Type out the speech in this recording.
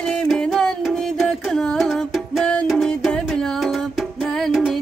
Elimi nenni de kınalım, nenni de bilalım, nenni.